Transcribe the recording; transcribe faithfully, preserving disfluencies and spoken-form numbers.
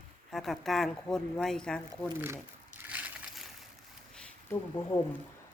หากะกลางคนไว้กลางคนนี่แหละ ตุ้มผ้าห่ม.